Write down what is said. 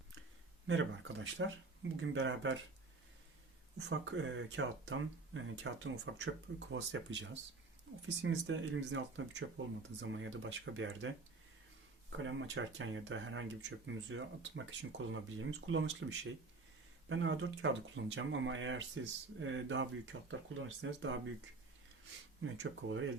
Merhaba arkadaşlar. Bugün beraber ufak kağıttan ufak çöp kovası yapacağız. Ofisimizde elimizin altında bir çöp olmadığı zaman ya da başka bir yerde kalem açarken ya da herhangi bir çöpümüzü atmak için kullanabileceğimiz kullanışlı bir şey. Ben A4 kağıdı kullanacağım ama eğer siz daha büyük kağıtlar kullanırsanız daha büyük çöp kovaları elde